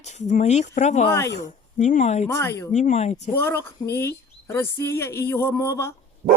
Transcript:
В моих правах. Маю. Не маєте. Маю. Не маєте. Ворог мій, Росія і його мова.